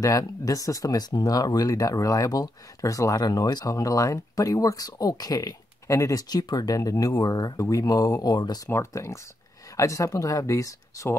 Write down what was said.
That this system is not really that reliable. There's a lot of noise on the line, but it works okay. And it is cheaper than the newer Wemo or the SmartThings. I just happen to have these, so